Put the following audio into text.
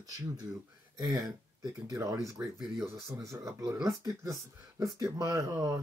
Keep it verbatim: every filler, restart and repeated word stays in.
You do, and they can get all these great videos as soon as they're uploaded. Let's get this, let's get my uh,